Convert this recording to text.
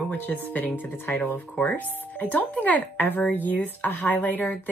Which is fitting to the title, of course. I don't think I've ever used a highlighter.